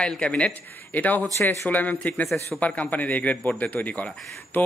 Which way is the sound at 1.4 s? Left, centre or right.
Left.